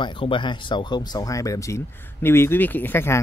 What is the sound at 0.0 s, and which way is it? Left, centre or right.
Speech, left.